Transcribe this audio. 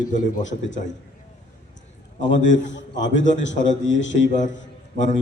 বিদ্যালয়ে বসাতে চাই। আমাদের আবেদনে সাড়া দিয়ে সেইবার মাননীয়।